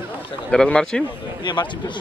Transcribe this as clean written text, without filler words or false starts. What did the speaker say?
Teraz Marcin? Nie, Marcin pierwszy.